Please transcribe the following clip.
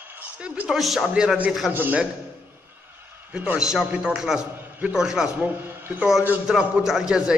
في طوع الشعب اللي راه اللي دخل فماك، في طوع الشعب، في طوع classement، في طوع classement، في طوع ال drapeau تاع الجزائر.